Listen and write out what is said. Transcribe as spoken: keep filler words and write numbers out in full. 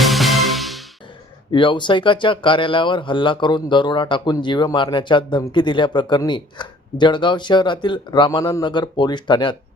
व्यावसायिकाच्या कार्यालयावर हल्ला करून दरोडा टाकून जीवे मारण्याच्या धमकी दिल्याप्रकरणी जळगाव शहरातील रामानंद नगर पोलीस ठाण्यात.